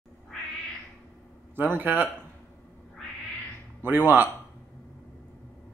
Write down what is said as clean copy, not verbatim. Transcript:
Lemon cat? What do you want?